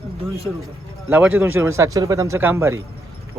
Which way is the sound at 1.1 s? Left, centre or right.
Centre.